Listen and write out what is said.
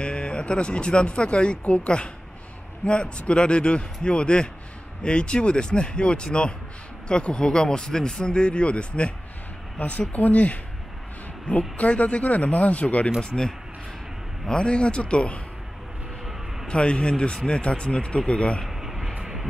新しい一段と高い高架が作られるようで、一部ですね、用地の確保がもうすでに進んでいるようですね。あそこに6階建てぐらいのマンションがありますね。あれがちょっと大変ですね、立ち退きとかが。